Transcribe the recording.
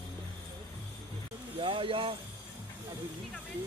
Ja, ja.